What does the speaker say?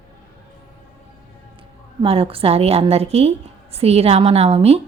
మరొకసారి అందరికీ శ్రీరామనవమి.